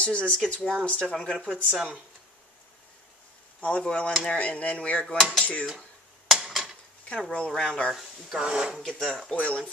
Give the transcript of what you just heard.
As soon as this gets warm and stuff, I'm going to put some olive oil in there, and then we are going to kind of roll around our garlic and get the oil.